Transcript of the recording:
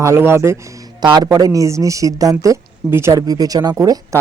ভালোভাবে, তারপরে নিজ নিজ সিদ্ধান্তে বিচার বিবেচনা করে।